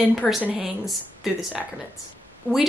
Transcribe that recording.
In-person hangs through the sacraments. We